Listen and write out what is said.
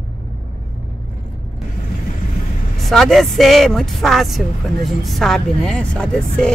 Só descer, é muito fácil quando a gente sabe, né? Só descer.